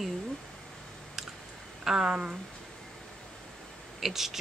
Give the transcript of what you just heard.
It's